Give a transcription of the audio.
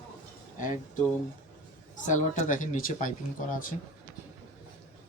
একদম সালোয়ারটা দেখেন, নিচে পাইপিং করা আছে।